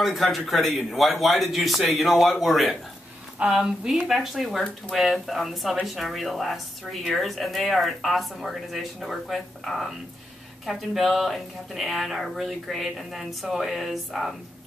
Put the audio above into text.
And Country Credit Union? Why did you say, you know what, we're in? We've actually worked with the Salvation Army the last 3 years, and they are an awesome organization to work with. Captain Bill and Captain Ann are really great, and then so is